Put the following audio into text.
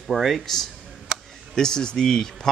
Brakes. This is the